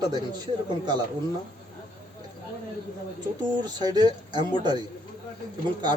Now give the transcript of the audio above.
দেখেন সেরকম কালার, ওড়না চতুর সাইডে এমব্রয়ডারি এবং।